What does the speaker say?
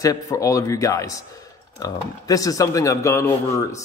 Tip for all of you guys. This is something I've gone over.